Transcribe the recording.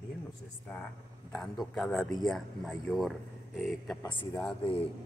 Nos está dando cada día mayor capacidad de